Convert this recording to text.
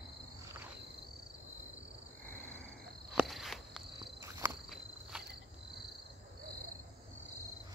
(no speech)